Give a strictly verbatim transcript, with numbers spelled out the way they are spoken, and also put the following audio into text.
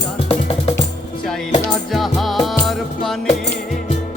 চাইলা যাহার পানে।